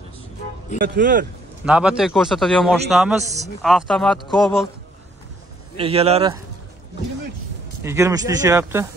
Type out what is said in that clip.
Navbatdagi ko'rsatadigan mashinamiz avtomat Cobalt, egalari 23 deyishyapti.